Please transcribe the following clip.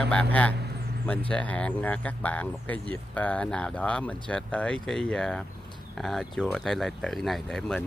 Các bạn ha, mình sẽ hẹn các bạn một cái dịp nào đó mình sẽ tới cái chùa Tây Lai Tự này để mình.